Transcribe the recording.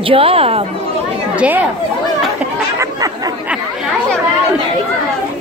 Job, Jeff.